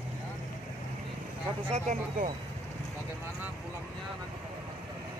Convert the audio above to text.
Satu-satu ambil ketua. Bagaimana pulangnya nanti pakai masker.